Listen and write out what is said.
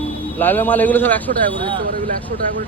লালের মাল এগুলো সব 100 টাকা করে, দেখতে পারো এগুলো 100 টাকা করে।